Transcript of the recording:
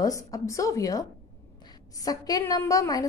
Observe here, second number minus